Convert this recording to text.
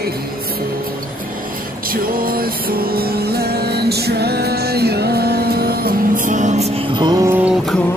Joyful and triumphant, oh.